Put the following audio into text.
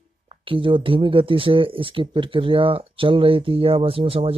की जो धीमी गति से इसकी प्रक्रिया चल रही थी, या बस यूँ समझ।